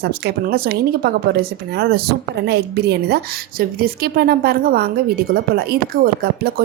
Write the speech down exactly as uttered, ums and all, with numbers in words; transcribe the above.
Subscribe பண்ணுங்கள். So இன்றைக்கி பார்க்க போகிற ரெசிபினா ஒரு சூப்பரான எக் பிரியாணி தான். ஸோ இது ஸ்கிப் பண்ணாம பாருங்கள். வாங்க வீடியோக்குள்ளே போகலாம். இதுக்கு ஒரு கப்பில்.